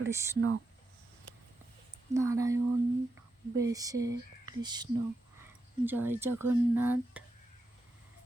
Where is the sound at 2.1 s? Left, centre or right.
Centre.